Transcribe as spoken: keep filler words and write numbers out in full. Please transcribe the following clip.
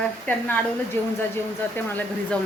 त्यांना अडवलं, जेवून जा, जेवून जा. ते म्हणाले घरी जाऊन.